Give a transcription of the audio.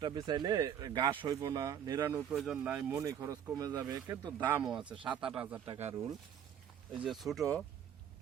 বিছাইলে ঘাস হইব না, নিড়ানোর প্রয়োজন নাই, মনি খরচ কমে যাবে, কিন্তু দামও আছে 7-8 হাজার টাকা রুল। এই যে ছোট।